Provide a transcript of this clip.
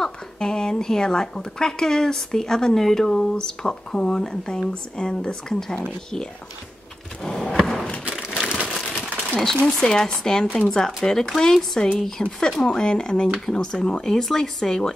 And here, like all the crackers, the other noodles, popcorn and things in this container here. And as you can see, I stand things up vertically so you can fit more in, and then you can also more easily see what